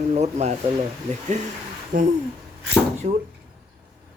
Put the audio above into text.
รถมาตลอดเลย ชุด